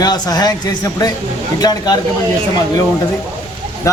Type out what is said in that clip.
సహాయం చేసినప్పుడే ఇట్లాంటి కార్యక్రమం చేస్తే మాకు విలువ ఉంటుంది.